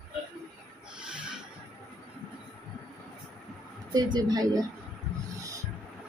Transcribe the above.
এই যে ভাইয়া।